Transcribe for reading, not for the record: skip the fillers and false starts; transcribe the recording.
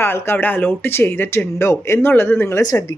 ആൾക്ക് അവിടെ അലോട്ട് ചെയ്തിട്ടുണ്ടോ എന്നുള്ളത് നിങ്ങൾ ശ്രദ്ധിക്കുക.